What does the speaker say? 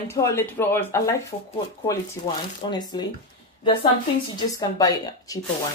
Toilet rolls, I like for quality ones, honestly. There's some things you just can buy cheaper ones.